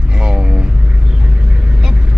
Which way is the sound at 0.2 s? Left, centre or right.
Centre.